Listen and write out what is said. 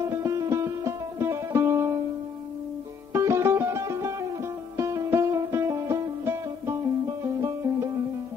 (no speech)